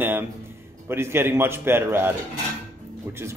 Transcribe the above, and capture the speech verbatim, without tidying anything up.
Them, but he's getting much better at it, which is